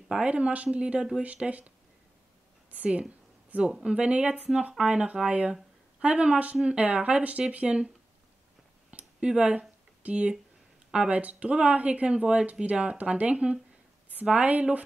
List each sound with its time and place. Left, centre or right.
0.1 s speech: right
2.7 s a woman's voice: right
4.7 s speech: centre
5.0 s speech: right
8.9 s a sound: right
10.9 s speech: right